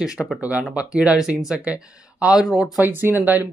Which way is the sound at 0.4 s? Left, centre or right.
Centre.